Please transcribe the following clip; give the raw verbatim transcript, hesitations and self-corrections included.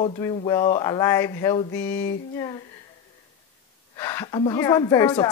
Doing well, alive, healthy. Yeah. And my husband very Yeah, proud.